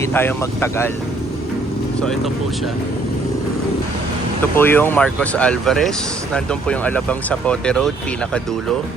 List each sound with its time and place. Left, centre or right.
0.0 s speech: centre
4.5 s speech: centre